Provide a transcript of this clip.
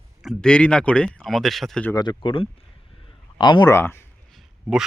দেরি না করে আমাদের সাথে যোগাযোগ করুন। আমরা।